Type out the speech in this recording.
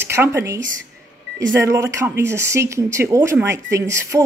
Companies is that a lot of companies are seeking to automate things for